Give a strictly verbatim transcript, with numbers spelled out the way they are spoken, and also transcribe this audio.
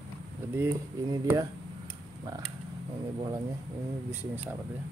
Jadi ini dia. Nah, ini bohlamnya, ini di sini sahabat ya.